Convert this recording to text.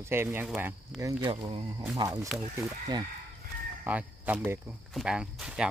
Xem nha các bạn, nhớ vô ủng hộ sư Tiêu Đất nha. Rồi, tạm biệt các bạn, chào.